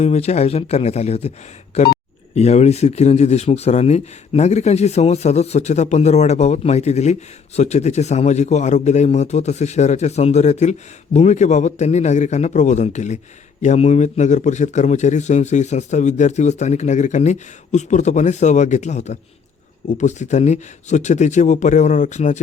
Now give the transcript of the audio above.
मोहिमेचे आयोजन करण्यात आले होते. यावेळी श्री किरणजी देशमुख सरांनी नागरिकांशी संवाद साधत स्वच्छता पंधरवाड्याबाबत माहिती दिली. स्वच्छतेचे सामाजिक व आरोग्यदायी महत्त्व तसेच शहराच्या सौंदर्यातील भूमिकेबाबत त्यांनी नागरिकांना प्रबोधन केले. या मोहिमेत नगर परिषद कर्मचारी, स्वयंसेवी संस्था, विद्यार्थी व स्थानिक नागरिकांनी उत्स्फूर्तपणे सहभाग घेतला होता. उपस्थितांनी स्वच्छतेचे व पर्यावरण रक्षणाचे.